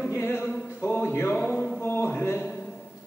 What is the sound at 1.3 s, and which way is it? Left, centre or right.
Speech, centre.